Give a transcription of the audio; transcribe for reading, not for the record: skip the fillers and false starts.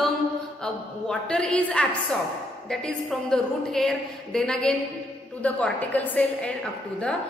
Water is absorbed, that is from the root hair, then again to the cortical cell and up to the